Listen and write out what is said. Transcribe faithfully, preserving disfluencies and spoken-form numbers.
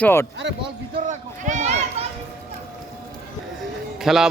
Shot. খেলা।